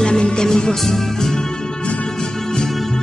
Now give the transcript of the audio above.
Solamente amigos.